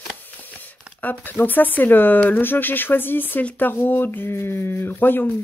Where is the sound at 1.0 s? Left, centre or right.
Left.